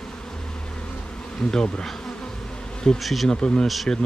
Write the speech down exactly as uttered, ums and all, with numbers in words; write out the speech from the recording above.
Dobra. Tu przyjdzie na pewno jeszcze jedno.